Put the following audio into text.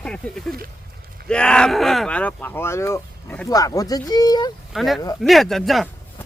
મારા પાહો આવ્યો. તું આગો જજી યાર. અને ને જા.